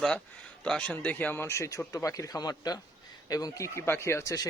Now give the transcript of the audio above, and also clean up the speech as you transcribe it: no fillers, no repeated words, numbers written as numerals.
তো আসেন দেখি আমার সেই ছোট্ট পাখির খামারটা এবং কি কি পাখি আছে।